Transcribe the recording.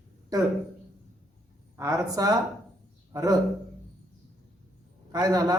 ट, आरचा र काय झाला?